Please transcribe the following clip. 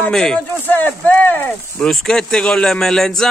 Me. Sono Giuseppe! Bruschette con le melanzane.